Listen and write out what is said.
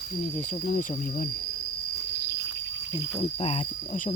มื้อนี้สิซุปหน่อไม้ส้มให้เพิ่น เป็นป่นปลา เอาซุป